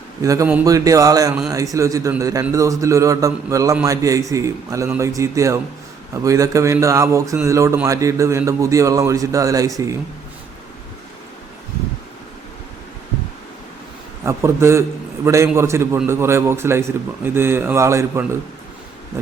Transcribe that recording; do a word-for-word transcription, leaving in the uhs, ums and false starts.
ഇതൊക്കെ മുമ്പ് കിട്ടിയ വാളയാണ്, ഐസിൽ വെച്ചിട്ടുണ്ട്. രണ്ട് ദിവസത്തിൽ ഒരു വട്ടം വെള്ളം മാറ്റി ഐസ് ചെയ്യും, അല്ലെന്നുണ്ടെങ്കിൽ ചീത്തയാവും. അപ്പോൾ ഇതൊക്കെ വീണ്ടും ആ ബോക്സിൽ നിന്ന് ഇതിലോട്ട് മാറ്റിയിട്ട് വീണ്ടും പുതിയ വെള്ളം ഒഴിച്ചിട്ട് അതിൽ ഐസ് ചെയ്യും. അപ്പുറത്ത് ഇവിടെയും കുറച്ചിരിപ്പുണ്ട്, കുറേ ബോക്സിൽ ഐസ് ഇരിപ്പ്, ഇത് വാള ഇരിപ്പുണ്ട്.